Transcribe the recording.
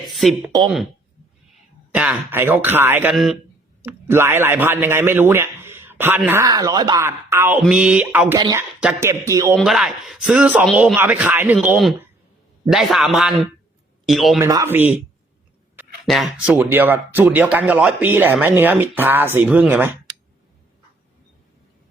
70 องค์ ไอ้เขาขายกัน หลายหลายพันยังไงไม่รู้เนี่ย1,500 บาท เอาแค่เนี้ย จะเก็บกี่องค์ก็ได้ ซื้อสององค์เอาไปขายหนึ่งองค์ ได้3,000อีกองค์เป็นพระฟรี นะสูตรเดียวกันกับ100 ปีแหละเห็นไหมเนื้อมีทาสีพึ่งเห็นไหม